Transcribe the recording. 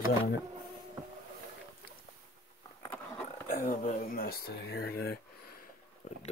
On it. A little bit of a mess in here today. But